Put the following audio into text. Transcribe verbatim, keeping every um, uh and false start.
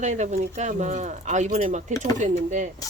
다니다 보니까 막, 아, 이번에 막 대청소했는데.